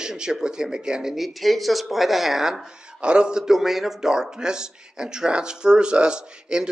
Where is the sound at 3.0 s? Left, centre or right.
Right.